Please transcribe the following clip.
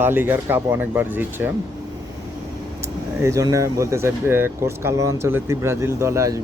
লা লিগার কাপ অনেকবার জিতছে। এই জন্য বলতে চাই, কোচ কার্লো আনচেলত্তি ব্রাজিল দলে আসবে।